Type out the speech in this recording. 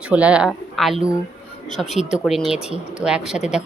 ছোলা, আলু সব সিদ্ধ করে নিয়েছি। তো একসাথে দেখো।